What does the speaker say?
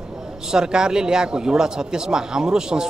सरकारले ल्याएको एउटा छ, त्यसमा हाम्रो।